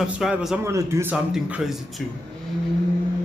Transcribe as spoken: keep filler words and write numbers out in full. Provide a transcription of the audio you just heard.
Subscribers, I'm gonna do something crazy too.